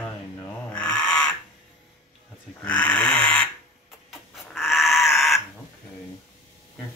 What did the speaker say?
I know. That's a good girl. Okay. Here.